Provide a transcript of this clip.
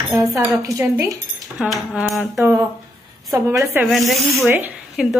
Sir ରଖିଛନ୍ତି। ତ ସବୁବେଳେ 7ରେ ହିଁ ହୁଏ, କିନ୍ତୁ।